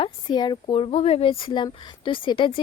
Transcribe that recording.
Share করব ভেবেছিলাম, তো সেটা যে।